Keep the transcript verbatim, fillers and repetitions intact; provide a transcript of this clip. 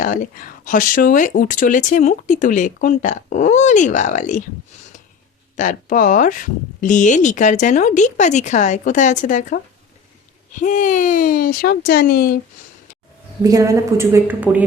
তাহলে হর্ষয়ে উঠ চলেছে মুখটি তুলে, কোনটা? ওলি বাবালি। তারপর লিয়ে লিকার যেন ডিগবাজি খায়, কোথায় আছে দেখো? হ্যাঁ, সব জানে। বিকেলবেলা পুচুকে একটু পড়িয়ে।